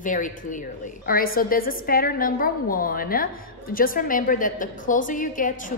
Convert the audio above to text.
Very clearly. All right, so this is pattern number 1. Just remember that the closer you get to